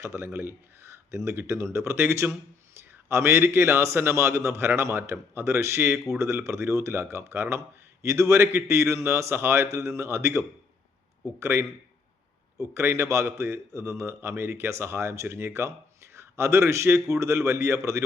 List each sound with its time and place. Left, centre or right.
0.0 s speech: right
12.7 s speech: right